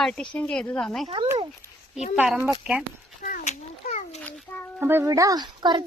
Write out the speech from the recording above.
Partition ചെയ്തതാണ് ഈ പറമ്പൊക്കെ. അപ്പൊ ഇവിടെ കുറച്ച്.